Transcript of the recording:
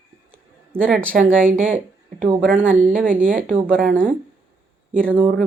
ഇത് റെഡ് ഷങ്കായിന്റെ ട്യൂബറാണ്. നല്ല വലിയ ട്യൂബറാണ്. 200.